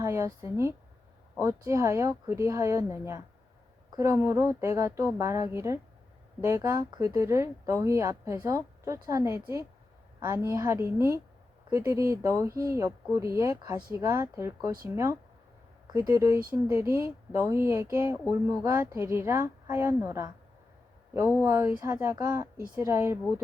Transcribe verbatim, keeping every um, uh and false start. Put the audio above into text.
하였으니 어찌하여 그리하였느냐. 그러므로 내가 또 말하기를 내가 그들을 너희 앞에서 쫓아내지 아니하리니 그들이 너희 옆구리에 가시가 될 것이며 그들의 신들이 너희에게 올무가 되리라 하였노라. 여호와의 사자가 이스라엘 모든.